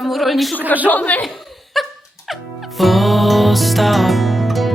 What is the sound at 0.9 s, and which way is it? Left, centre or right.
Speech, left.